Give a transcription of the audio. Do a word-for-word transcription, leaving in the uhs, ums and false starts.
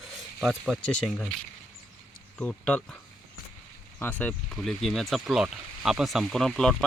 पाच पाचशे शेंगा आहे टोटल. असा आहे फुले किम्याचा प्लॉट. आपण संपूर्ण प्लॉट.